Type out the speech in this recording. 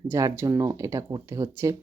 যার জন্য এটা করতে হচ্ছে।